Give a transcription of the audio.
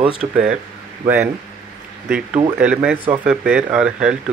Closed pair when the two elements of a pair are held